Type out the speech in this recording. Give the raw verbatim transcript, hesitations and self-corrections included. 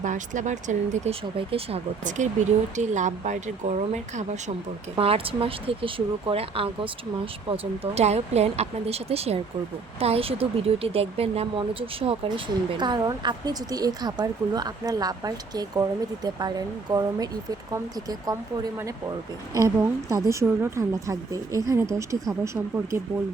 Birds লাভার channel থেকে সবাইকে স্বাগত। আজকের ভিডিওটি লাভ বার্ডের গরমের খাবার সম্পর্কে মার্চ মাস থেকে শুরু করে আগস্ট মাস পর্যন্ত ডায়েট প্ল্যান আপনাদের সাথে শেয়ার করব। তাই শুধু ভিডিওটি দেখবেন না, মনোযোগ সহকারে শুনবেন, কারণ আপনি যদি এই খাবারগুলো আপনার লাভ বার্ডকে গরমে দিতে পারেন, গরমের ইফেক্ট কম থেকে কম পরিমাণে পড়বে এবং তাদের শরীরও ঠান্ডা থাকবে। এখানে দশটি খাবার সম্পর্কে বলব।